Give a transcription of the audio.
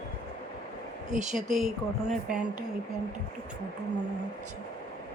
এর সাথে এই কটনের প্যান্টটা, এই প্যান্টটা একটু ছোটো মনে হচ্ছে।